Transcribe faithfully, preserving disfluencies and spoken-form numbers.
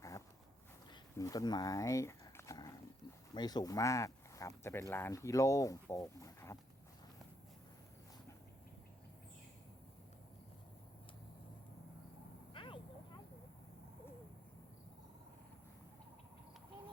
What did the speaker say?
ครับ มีต้นไม้ อ่าไม่สูงมากครับแต่เป็นลานที่โล่งโปร่งนะครับ อ้ายรองเท้าหนู ที่